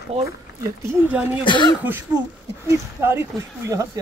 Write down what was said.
और यकीन जानिए वही खुशबू, इतनी प्यारी खुशबू यहाँ से।